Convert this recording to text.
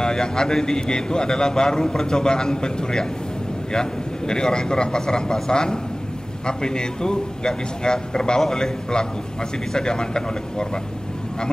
Yang ada di IG itu adalah baru percobaan pencurian, ya. Jadi orang itu rampas-rampasan, HP-nya itu nggak terbawa oleh pelaku, masih bisa diamankan oleh korban. Namun